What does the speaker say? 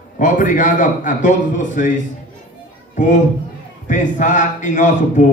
Obrigado a todos vocês por pensar em nosso povo.